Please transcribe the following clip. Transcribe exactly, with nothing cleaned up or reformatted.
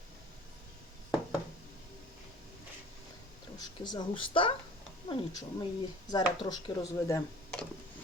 Трошки загуста, ну нічого, ми її зараз трошки розведемо.